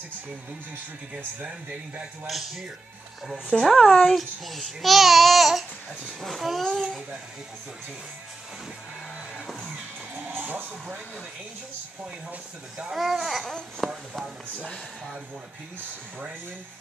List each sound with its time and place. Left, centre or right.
1.4 s speech: right
2.2 s speech: centre
3.8 s speech: centre
10.4 s a sound: right
12.9 s speech: centre